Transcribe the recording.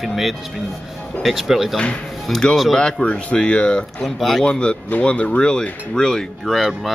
Been made. It's been expertly done. And going backwards, the one that really, really grabbed my